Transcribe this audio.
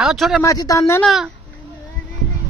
हात छोडेर माथि तान्दैन।